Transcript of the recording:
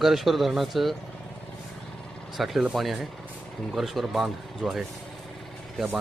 ओंकारेश्वर धरणाचं साठलेलं पाणी आहे. ओंकारेश्वर बांध जो आहे त्या बांध.